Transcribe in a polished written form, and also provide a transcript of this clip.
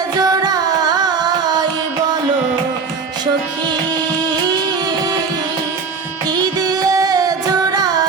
জোড়াই বলো সখী, কি দিয়ে জোড়াই?